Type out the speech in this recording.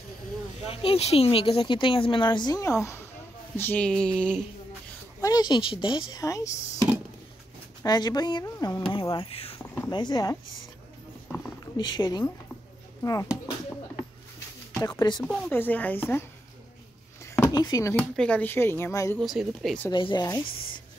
Enfim, amigas, aqui tem as menorzinhas, ó. De... Olha, gente, 10 reais. Não é de banheiro não, né? Eu acho. 10 reais. Lixeirinha. Ó. Tá com preço bom, 10 reais, né? Enfim, não vim pra pegar lixeirinha, mas eu gostei do preço, 10 reais.